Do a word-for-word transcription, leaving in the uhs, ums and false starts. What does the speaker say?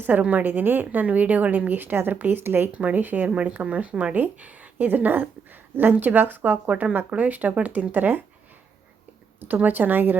Serve ಮಾಡಿದ್ದೀನಿ. ನನ್ನ ವೀಡಿಯೋಗಳು ನಿಮ್ಗೆ ಇಷ್ಟ ಆದರೆ ಪ್ಲೀಸ್ ಲೈಕ್ ಮಾಡಿ, ಶೇರ್ ಮಾಡಿ, ಕಮೆಂಟ್ಸ್ ಮಾಡಿ. ಇದನ್ನು ಲಂಚ್ ಬಾಕ್ಸ್ಗೂ ಹಾಕ್ಕೊಟ್ರೆ ಮಕ್ಕಳು ಇಷ್ಟಪಟ್ಟು ತಿಂತಾರೆ, ತುಂಬ ಚೆನ್ನಾಗಿರುತ್ತೆ.